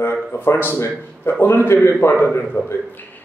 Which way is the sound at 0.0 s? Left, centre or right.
Left.